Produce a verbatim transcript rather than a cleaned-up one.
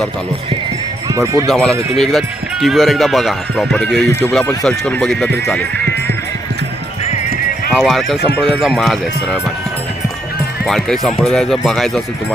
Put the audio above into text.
चालू असतो. भरपूर धमाल असते. तुम्ही एकदा टी व्हीवर एकदा बघा प्रॉपर किंवा यूट्यूबला पण सर्च करून बघितलं तरी चालेल. हा वारकरी संप्रदायाचा माज आहे, सरळ भाषेत सांगायचं तर. वारकरी संप्रदायाचं बघायचं असेल तुम्हाला.